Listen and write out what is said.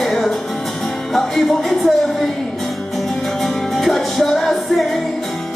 How evil intervened, cut short our scene.